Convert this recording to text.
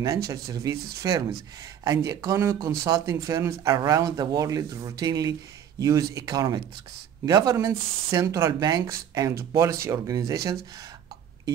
Financial services firms and economic consulting firms around the world routinely use econometrics. Governments, central banks, and policy organizations.